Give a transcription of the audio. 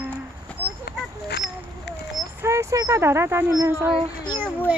어디다 들어가는 거예요? 새가 날아다니면서. 이거 뭐예요?